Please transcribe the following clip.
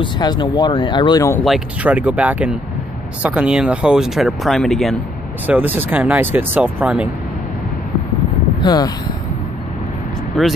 Has no water in it. I really don't like to try to go back and suck on the end of the hose and try to prime it again. So this is kind of nice because it's self-priming. Where's